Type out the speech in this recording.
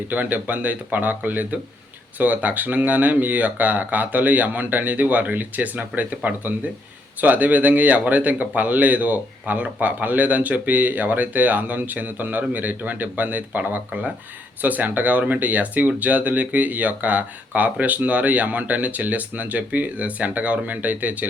ఎటువంటి ఇబ్బంది అయితే పడక్కర్లేదు. సో తక్షణంగానే మీ యొక్క ఖాతాలో ఈ అమౌంట్ అనేది వారు రిలీజ్ చేసినప్పుడు అయితే పడుతుంది. సో అదేవిధంగా ఎవరైతే ఇంకా పడలేదని చెప్పి ఎవరైతే ఆందోళన చెందుతున్నారో మీరు ఎటువంటి ఇబ్బంది అయితే పడవక్కర్లా. So central government SC విద్యార్థులకి ఈ యొక్క కార్పొరేషన్ ద్వారా ఈ అమౌంట్ అనేది చెల్లిస్తుందని చెప్పి సెంట్రల్ గవర్నమెంట్ అయితే.